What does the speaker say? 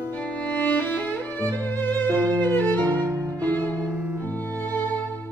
(no speech)